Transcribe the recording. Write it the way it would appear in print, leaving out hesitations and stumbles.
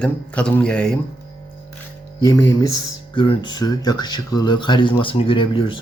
Tadımlayayım. Yemeğimiz, görüntüsü, yakışıklılığı, karizmasını görebiliyorsunuz.